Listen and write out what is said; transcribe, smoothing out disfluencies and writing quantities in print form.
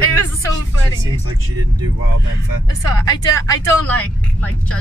It was so funny. She seems like she didn't do well then for. So I don't like.